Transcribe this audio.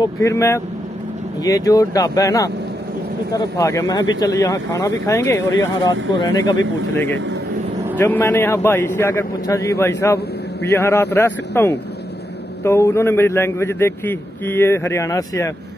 तो फिर मैं ये जो ढाबा है ना इसकी तरफ आ गया। मैं भी चल यहाँ खाना भी खाएंगे और यहाँ रात को रहने का भी पूछ लेंगे। जब मैंने यहाँ भाई से आकर पूछा, जी भाई साहब यहाँ रात रह सकता हूँ, तो उन्होंने मेरी लैंग्वेज देखी कि ये हरियाणा से है।